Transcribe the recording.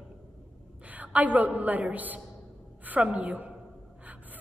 I wrote letters from you.